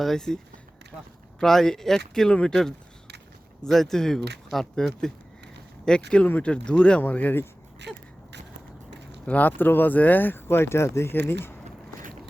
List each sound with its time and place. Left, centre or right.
0.0 s speech: centre
1.4 s speech: centre
7.0 s speech: left
7.9 s speech: centre
9.2 s speech: left